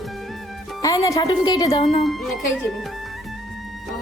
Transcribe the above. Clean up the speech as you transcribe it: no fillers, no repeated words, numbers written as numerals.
হ্যাঁ না, ঠাটুন কেটে দাও না। খাইছি।